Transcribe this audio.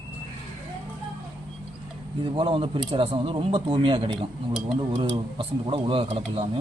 இது போல் வந்து பிரித்த ரசம் வந்து ரொம்ப தூய்மையாக கிடைக்கும். உங்களுக்கு வந்து 1% கூட உலோக கலப்பு இல்லாமல்.